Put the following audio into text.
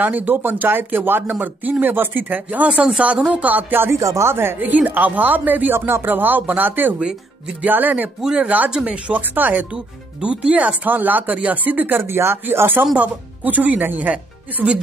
यानी दो पंचायत के वार्ड नंबर 3 में अवस्थित है। यहाँ संसाधनों का अत्यधिक अभाव है, लेकिन अभाव में भी अपना प्रभाव बनाते हुए विद्यालय ने पूरे राज्य में स्वच्छता हेतु द्वितीय स्थान लाकर यह सिद्ध कर दिया कि असंभव कुछ भी नहीं है। इस।